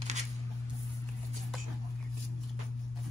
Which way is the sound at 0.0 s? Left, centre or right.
Centre.